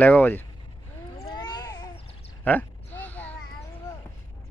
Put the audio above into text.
लेगा जी है।